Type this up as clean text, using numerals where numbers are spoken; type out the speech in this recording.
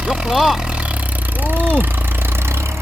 ยกล้อ โอ้